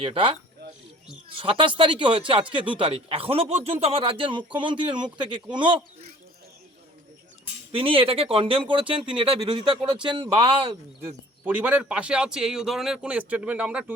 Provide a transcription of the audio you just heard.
এটা 27 তারিখে হয়েছে, আজকে 2 তারিখ। এখনো পর্যন্ত আমার রাজ্যের মুখ্যমন্ত্রীর মুখ থেকে কোনো তিনি এটাকে কন্ডেম করেছেন, তিনি এটা বিরোধিতা করেছেন বা পরিবারের পাশে আছে, এই ধরনের কোনো স্টেটমেন্ট আমরা।